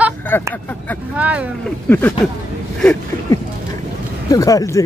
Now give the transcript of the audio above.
तो गाइस।